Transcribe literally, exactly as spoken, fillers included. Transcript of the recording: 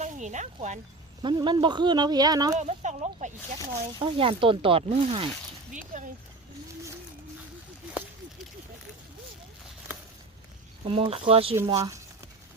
ต้องหนีนะขวัญ มันมันบ่คือเนาะพี่อะเนาะ เออมันต้องลงไปอีกจักหน่อย เอ้ายานต้นตอดมือให้ วิกเลย โมคอชิมัว.